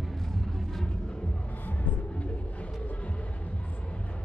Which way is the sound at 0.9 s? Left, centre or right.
Left.